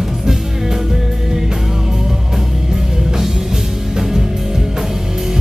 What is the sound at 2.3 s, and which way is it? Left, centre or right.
Music, centre.